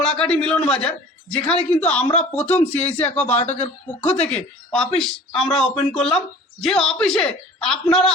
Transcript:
গোলাকাটি মিলন বাজার, যেখানে কিন্তু আমরা প্রথম সিআইসি অ্যাকোয়া বায়োটেকের পক্ষ থেকে অফিস আমরা ওপেন করলাম। যে অফিসে আপনারা